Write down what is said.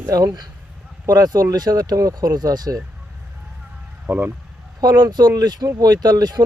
এখন প্রায় 40,000 টাকা মতো খরচ আছে। ফলন? ফলন 40 মণ 45 মণ।